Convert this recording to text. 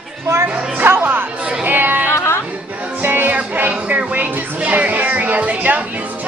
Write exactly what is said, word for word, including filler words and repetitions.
Form co-ops, and Uh-huh. they are paid fair wages for their area. They don't use